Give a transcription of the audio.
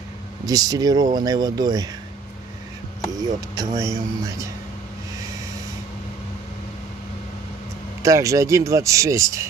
Дистиллированной водой. Ёб твою мать. Также 1,26.